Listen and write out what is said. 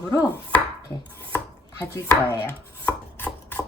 으로 이렇게 다질 거예요.